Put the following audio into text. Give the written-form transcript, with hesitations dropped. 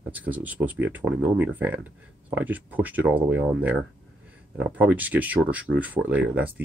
That's because it was supposed to be a 20 millimeter fan. So I just pushed it all the way on there. And I'll probably just get shorter screws for it later. That's the